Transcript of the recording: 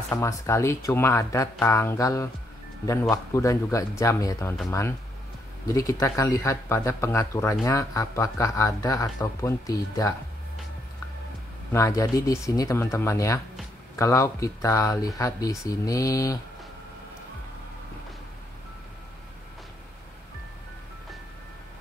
Sama sekali, cuma ada tanggal dan waktu dan juga jam ya teman-teman. Jadi kita akan lihat pada pengaturannya apakah ada ataupun tidak. Nah, jadi di sini teman-teman ya, kalau kita lihat di sini.